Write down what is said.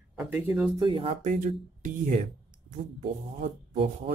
अब देखिए दोस्तों, यहाँ पे जो टी है वो बहुत बहुत।